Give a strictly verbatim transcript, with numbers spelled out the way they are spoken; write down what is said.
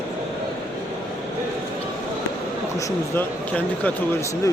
Bu kuşumuz da kendi kategorisinde.